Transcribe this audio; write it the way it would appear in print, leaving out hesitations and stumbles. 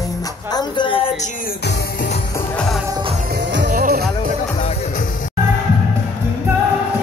I'm glad you Alam mo na vlogger.